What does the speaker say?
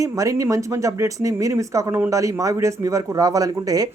మరిన్ని మంచి మంచి అప్డేట్స్ని మీరు మిస్ కాకుండా ఉండాలి, మా వీడియోస్ మీ వరకు రావాలనుకుంటే.